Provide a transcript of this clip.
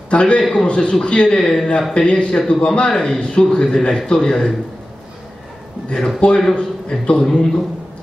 Tal vez, como se sugiere en la experiencia tupamara y surge de la historia de los pueblos en todo el mundo,